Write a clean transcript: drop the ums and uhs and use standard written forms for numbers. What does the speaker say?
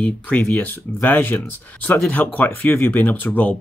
previous versions. So that did help quite a few of you being able to roll